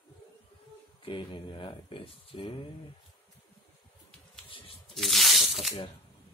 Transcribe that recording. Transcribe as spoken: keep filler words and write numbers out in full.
Oke, ini dia E P S C sistem perekat ya.